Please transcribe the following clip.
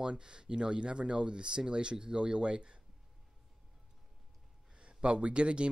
You know, you never know, the simulation could go your way. But we get a game.